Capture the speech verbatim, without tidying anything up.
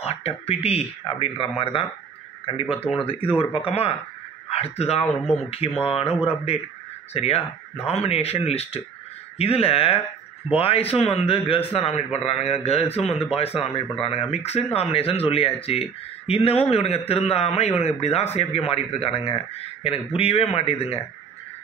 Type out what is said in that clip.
What a பிட்டி அப்படின்ற மாதிரி தான் கண்டிப்பாக தோணுது. இது ஒரு பக்கமாக. அடுத்து தான் ரொம்ப முக்கியமான ஒரு அப்டேட், சரியா? Nomination list. இதில் பாய்ஸும் வந்து கேர்ள்ஸ் தான் நாமினேட் பண்ணுறானுங்க, கேர்ள்ஸும் வந்து பாய்ஸ் தான் நாமினேட் பண்ணுறானுங்க. மிக்ஸு நாமினேஷன் சொல்லியாச்சு. இன்னமும் இவனுங்க திருந்தாமல் இவனுங்க இப்படி தான் சேஃப் கேம் ஆடிட்டு இருக்கானுங்க. எனக்கு புரியவே மாட்டேதுங்க.